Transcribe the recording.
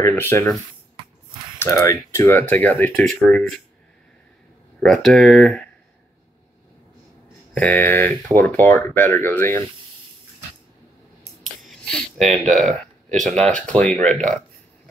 Here in the center. Take out these two screws right there and pull it apart. The battery goes in, and it's a nice clean red dot.